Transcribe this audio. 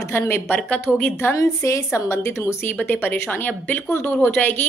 धन में बरकत होगी, धन से संबंधित मुसीबतें परेशानियां बिल्कुल दूर हो जाएगी।